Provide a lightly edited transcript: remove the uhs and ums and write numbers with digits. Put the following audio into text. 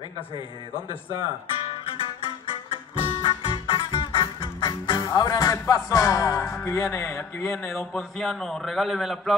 Véngase, ¿dónde está? Ábranle paso. Aquí viene don Ponciano. Regáleme el aplauso.